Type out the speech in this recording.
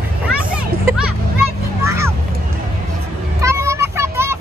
Caiu na minha cabeça.